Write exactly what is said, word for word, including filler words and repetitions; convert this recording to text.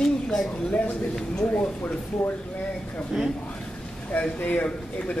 Seems like less is more for the Florida Land Company as they are able to.